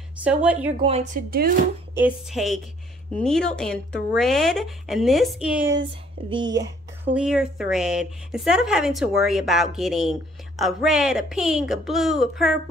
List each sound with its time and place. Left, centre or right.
0.2 s speech: centre
0.8 s a woman's voice: right
2.0 s speech: centre
6.3 s speech: centre
7.2 s speech: centre